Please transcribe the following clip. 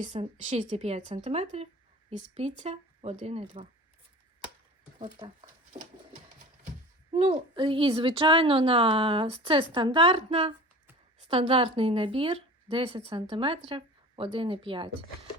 6,5 см і спиця 1,2. Отак. Ну, і, звичайно, це стандартний набір 10 см, 1,5.